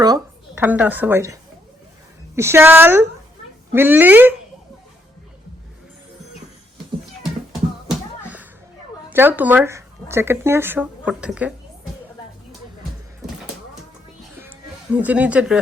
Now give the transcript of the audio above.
ঠান্ডা আছে বাইরে। বিশাল, বিল্লি, যাও তোমার জ্যাকেট নিয়ে আসো উপর থেকে। নিজে নিজে ড্রেস।